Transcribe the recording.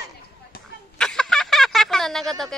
不能那个都给。